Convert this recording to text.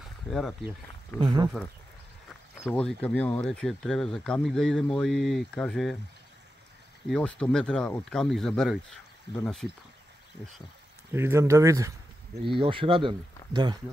Era ti je, to je šofer što vozi kamion, on reče, treba za Kamnik da idemo i kaže i 800 metra od Kamnik za Berovicu da nasipa. E sad. Idem da vidim. I još rade oni. Da.